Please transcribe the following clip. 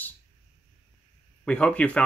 We hope you found